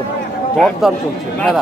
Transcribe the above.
দরদাম চলছে ভেড়া।